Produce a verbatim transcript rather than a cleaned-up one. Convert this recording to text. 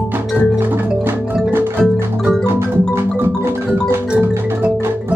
(no speech)